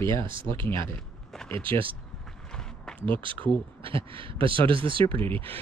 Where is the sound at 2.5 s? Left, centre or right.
Centre.